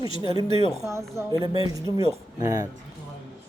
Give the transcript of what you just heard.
İçin elimde yok. Öyle mevcudum yok. Evet.